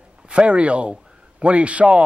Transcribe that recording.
Pharaoh, when he saw